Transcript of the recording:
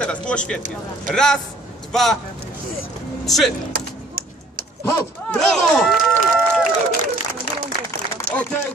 Teraz było świetnie. Raz, dwa, trzy. Hop! Brawo! Okej.